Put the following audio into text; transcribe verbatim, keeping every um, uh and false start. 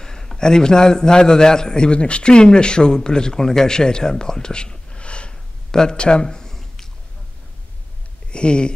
And he was neither, neither that, he was an extremely shrewd political negotiator and politician. But um, he